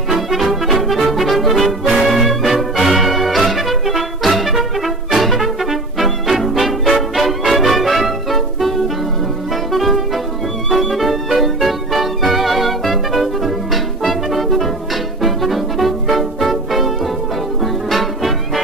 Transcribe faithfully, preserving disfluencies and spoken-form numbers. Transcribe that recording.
(no speech)